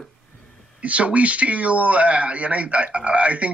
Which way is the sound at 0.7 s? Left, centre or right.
Right.